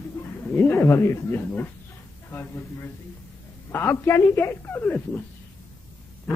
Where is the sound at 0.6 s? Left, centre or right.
Left.